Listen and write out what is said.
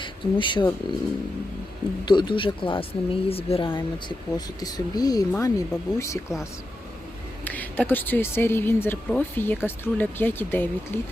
Тому що дуже класно, ми її збираємо, цей посуд і собі, і мамі, і бабусі, клас. Також цієї серії Windsor Profi є каструля 5,9 літра.